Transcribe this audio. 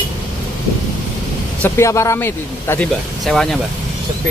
Sepi apa rame tadi, Mbak? Sewanya, Mbak? Sepi.